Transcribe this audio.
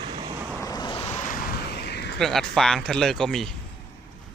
เครื่องอัดฟางเทรลเลอร์ก็มี